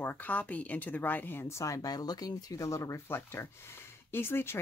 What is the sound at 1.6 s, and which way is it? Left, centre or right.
Speech, left.